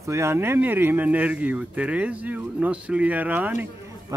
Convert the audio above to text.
Ja ne mjerim energiju Tereziju, nosili jarani, pa.